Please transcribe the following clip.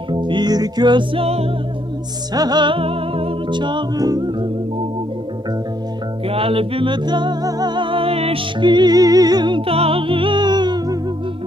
Bir gözəl səhər çağı, qəlbimdə eşqin dağı.